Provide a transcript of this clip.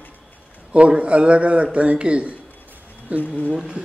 और अलग अलग तरह की।